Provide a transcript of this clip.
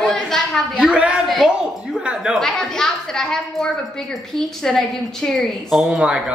I have the opposite. You have both. You have no. I have the opposite. I have more of a bigger peach than I do cherries. Oh my